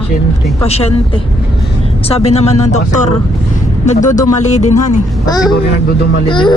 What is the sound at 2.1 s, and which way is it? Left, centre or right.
A man's voice, centre.